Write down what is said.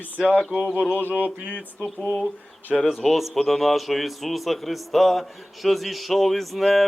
Всякого ворожого підступу через Господа нашого Ісуса Христа, що зійшов із неба.